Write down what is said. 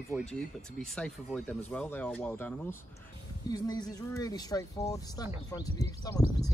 Avoid you, but to be safe, avoid them as well. They are wild animals. Using these is really straightforward. Stand in front of you, thumb under the